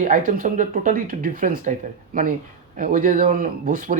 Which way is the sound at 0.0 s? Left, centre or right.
Right.